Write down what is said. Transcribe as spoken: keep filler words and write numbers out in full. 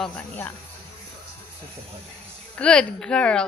Logan, yeah. Good girl.